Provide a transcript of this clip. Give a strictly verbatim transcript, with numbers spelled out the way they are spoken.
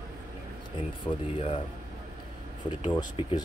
And for the uh, for the door speakers.